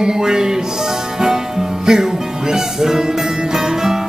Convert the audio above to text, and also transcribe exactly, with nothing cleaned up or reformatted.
Esse teu coração.